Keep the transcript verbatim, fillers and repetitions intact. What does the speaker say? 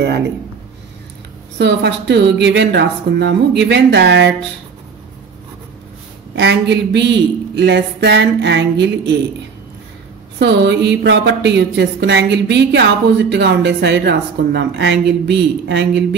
చేయాలి. So first given రాసుకుందాము. Given that angle B less than angle A. So ఈ property use చేసుకుని angle బికి ఆపోజిట్గా ఉండే side రాసుకుందాం. Angle B angle B.